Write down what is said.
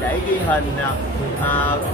Để ghi hình.